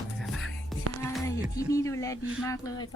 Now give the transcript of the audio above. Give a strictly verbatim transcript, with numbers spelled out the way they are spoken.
ใช่ ที่นี่ดูแลดีมากเลย